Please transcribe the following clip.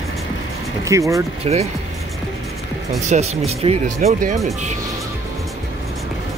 The key word today on Sesame Street is no damage.